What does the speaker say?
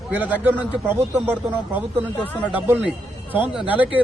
వీళ్ళ దగ్గర నుంచి ప్రభుత్వం నుంచి వస్తున్న డబ్బుల్ని నెలకి.